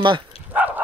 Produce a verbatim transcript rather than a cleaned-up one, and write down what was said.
Mamma.